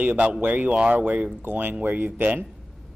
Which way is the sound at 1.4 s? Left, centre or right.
Right.